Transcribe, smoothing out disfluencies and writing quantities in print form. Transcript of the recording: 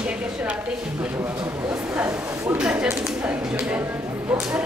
क्या क्या शरारतें की थी, वो स्थल, उनका जन्म स्थल जो है वो हर।